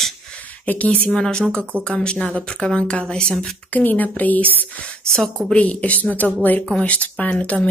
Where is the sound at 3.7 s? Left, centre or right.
Left.